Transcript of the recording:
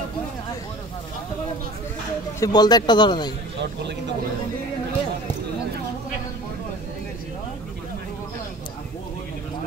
সে বলতে একটা ধরে নাই। শর্ট করলে কিন্তু।